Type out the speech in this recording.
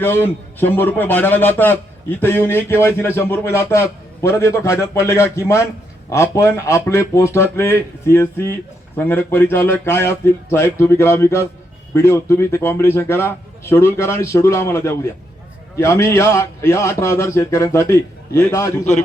येऊन 100 रुपये भाड्याला जातात, इथे येऊन केवायसी ला 100 रुपये जातात, परत येतो खात्यात पडले का? किमान आपण आपले पोस्टातले सीएससी संगणक परिचालक काय असतील साहेब, तुम्ही ग्रामविकास बीडीओ, तुम्ही ते कॉम्बिनेशन करा, शेड्यूल करा आणि शेड्यूल आम्हाला द्या उद्या की आम्ही या या 18,000 शेतकऱ्यांसाठी हे 10 दिवस.